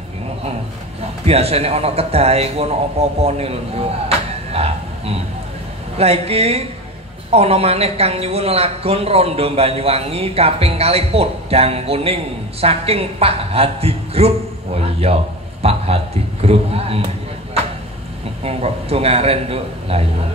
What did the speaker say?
Heeh. Biasane ana kedahe ku ana apa-apane lho, Nduk. Lah, Lah iki ana maneh kang nyuwun lagon Rondo Banyuwangi kaping kalih Podang Kuning saking Pak Hadi Group. Oh iya, Pak Hadi Group. Heeh. Kok dongaren, Nduk. Lah iya.